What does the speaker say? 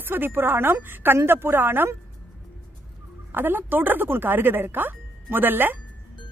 சரஸ்வதி புராணம், கந்த புராணம், அதெல்லாம் தொடுறதுக்கு உனக்கு அருகதை இருக்கா முதல்ல?